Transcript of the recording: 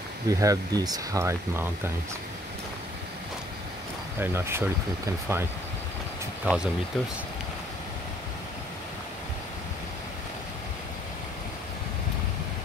We have these high mountains. I'm not sure if you can find 2,000 meters.